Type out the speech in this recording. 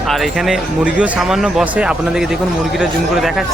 আর এখানে মুরগিও সামান্য বসে, আপনাদেরকে দেখুন মুরগিটা জুম করে দেখাচ্ছি।